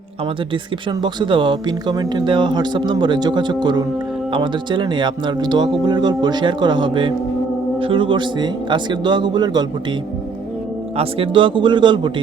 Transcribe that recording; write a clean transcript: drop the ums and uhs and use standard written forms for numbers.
আমাদের ডিসক্রিপশন বক্সে দেওয়া পিন কমেন্টে দেওয়া হোয়াটসঅ্যাপ নম্বরে যোগাযোগ করুন। আমাদের চ্যানেলে আপনার দোয়া কবুলের গল্প শেয়ার করা হবে। শুরু করছি আজকের দোয়া কবুলের গল্পটি। আজকের দোয়া কবুলের গল্পটি।